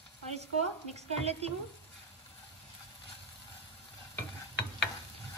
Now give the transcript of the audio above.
और इसको मिक्स कर लेती हूँ।